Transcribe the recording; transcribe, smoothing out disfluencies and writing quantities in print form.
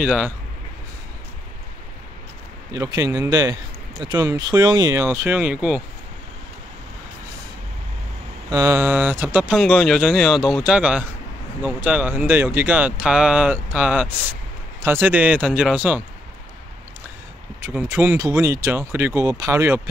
이렇게 있는데 좀 소형이에요. 소형이고, 답답한 건 여전해요. 너무 작아. 너무 작아. 근데 여기가 다세대 단지라서 조금 좋은 부분이 있죠. 그리고 바로 옆에.